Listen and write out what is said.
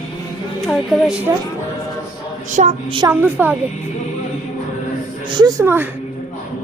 Arkadaşlar. Şanlıurfa abi. Şu mu?